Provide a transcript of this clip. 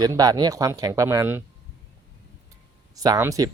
รียญบาทเนี่ยความแข็งประมาณ 30